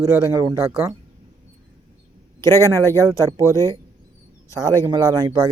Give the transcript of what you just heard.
விரோதங்கள் உண்டாக்கும். கிரக நிலைகள் தற்போது சாதகமில்லாத அமைப்பாக.